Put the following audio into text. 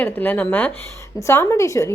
இடத்துல நம்ம சாமுண்டீஸ்வரி.